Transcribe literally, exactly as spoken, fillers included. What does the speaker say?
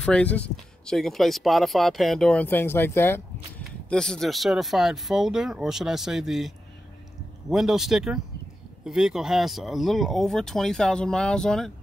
Phrases, so you can play Spotify, Pandora, and things like that. This is their certified folder, or should I say the window sticker. The vehicle has a little over twenty thousand miles on it.